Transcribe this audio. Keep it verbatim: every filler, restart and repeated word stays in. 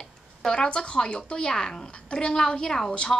เดี๋ยวเราจะขอยกตัวอย่างเรื่องเล่าที่เราชอบ